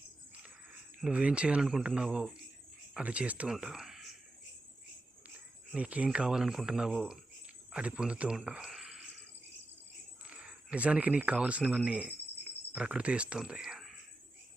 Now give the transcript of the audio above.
నువ్వేం చేయాలనుకుంటున్నావో అది చేస్తూ ఉండు. నీకేం కావాలనుకుంటున్నావో అది పొందుతూ ఉండు. నిజానికి నీకు కావాల్సినవన్నీ ప్రకృతి ఇస్తుంది.